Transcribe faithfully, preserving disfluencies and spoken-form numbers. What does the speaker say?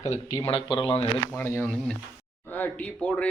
ಅದಕ್ಕೆ ಟೀ ಮಾಡಕ್ಕೆ ಬರಲ್ಲ ಅಂದ್ರೆ ಎದಕ್ಕೆ ಮಾಡಿದ್ಯಾ ನಿನ್ನೆ? Tea powder.